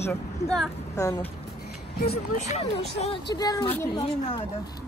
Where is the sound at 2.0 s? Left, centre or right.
Left.